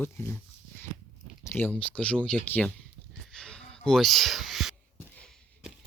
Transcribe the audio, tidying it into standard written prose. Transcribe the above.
Ну, я вам скажу, як є. Ось.